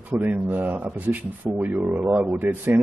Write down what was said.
Put in a position for your alive or dead.